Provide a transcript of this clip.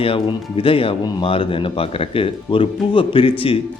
விதையாவும் மாறுதுன்னு பார்க்கறக்கு ஒரு பூவை பிரித்து